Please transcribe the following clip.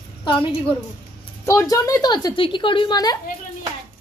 তো আমি কি করব? তোর জন্যই তো হচ্ছে, তুই কি করবি মানে?